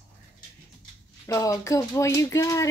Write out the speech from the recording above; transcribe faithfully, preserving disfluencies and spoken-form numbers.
Oh, good boy, you got it.